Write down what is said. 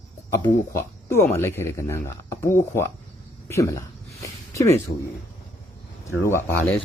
အပူးအခွသူ့အောက်မှာလိုက်ခဲ့တဲ့ဂဏန်းကအပူးအခွဖြစ်မလား။ဖြစ်မယ်ဆိုရင်ကျွန်တော်တို့ကဘာလဲ။